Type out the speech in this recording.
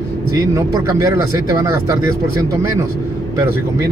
¿Sí? No por cambiar el aceite van a gastar 10% menos, pero si combinan